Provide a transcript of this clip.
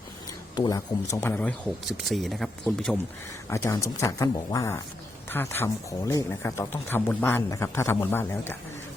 ตุลาคม 2564 นะครับคุณผู้ชมอาจารย์สมศักดิ์ท่านบอกว่าถ้าทำขอเลขนะครับ เราต้องทำบนบ้านนะครับ ถ้าทำบนบ้านแล้วจะ